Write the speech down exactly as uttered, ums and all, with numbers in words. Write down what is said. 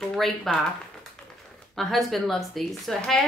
Great buy. My husband loves these. So it has